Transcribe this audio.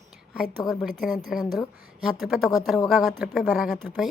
ಆಯ್ತು ತಗೋರಿ, ಬಿಡ್ತೀನಿ ಅಂತೇಳಿ ಅಂದರು. 10 ರೂಪಾಯಿ ತೊಗೋತಾರೆ, ಹೋಗಾಗ 10 ರೂಪಾಯಿ, ಬರಾಗ 10 ರೂಪಾಯಿ.